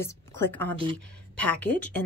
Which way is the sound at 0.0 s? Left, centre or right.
Centre.